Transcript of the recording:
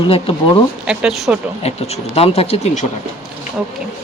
হলো একটা বড়, একটা ছোট, একটা ছোট। দাম থাকছে 300 টাকা। ওকে।